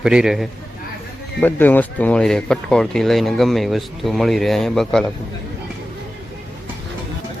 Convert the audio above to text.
ભરી રહે. બધું વસ્તુ મળી રહે, કઠોળથી લઈને ગમે એ વસ્તુ મળી રહે અહીંયા બકાલા.